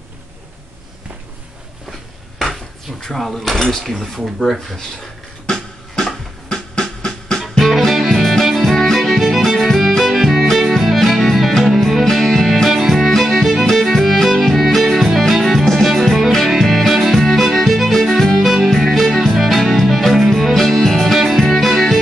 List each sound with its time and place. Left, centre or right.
1.9 s dishes: centre
3.0 s speech: centre
3.8 s cutlery: centre
5.5 s music: centre
7.6 s music: centre
12.6 s music: centre
20.5 s music: centre